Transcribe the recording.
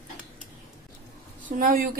So now you